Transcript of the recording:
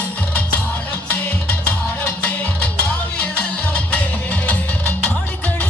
ആടമ്മേ ആടമ്മേ കാവിലെ നല്ലമ്മേ. ആടിക്കളി.